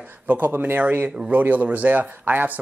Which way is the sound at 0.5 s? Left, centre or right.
Right.